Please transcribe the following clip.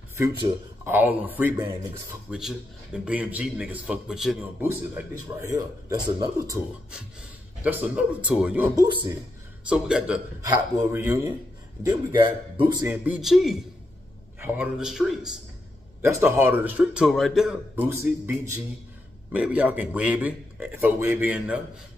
Future, all on Freebandz niggas fuck with you. Then BMG niggas fuck with you. You and Boosie like this right here. That's another tour. That's another tour. You and Boosie. So we got the Hot Boy reunion. Then we got Boosie and BG. Heart of the Streets. That's the heart of the street tour right there. Boosie, BG. Maybe y'all can Webby. Throw Webby in there.